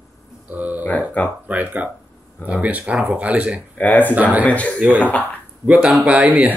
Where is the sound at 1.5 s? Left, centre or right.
Centre.